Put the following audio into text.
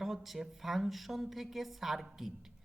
হচ্ছে ফাংশন থেকে সার্কিট।